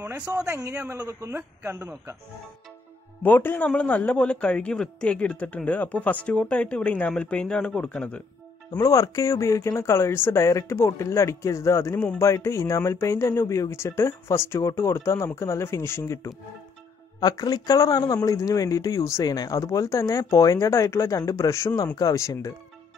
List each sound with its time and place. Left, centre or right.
0.5 s speech: right
3.2 s speech: left
8.7 s speech: left
17.2 s speech: left